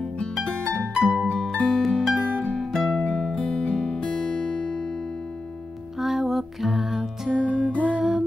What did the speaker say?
I walk out to the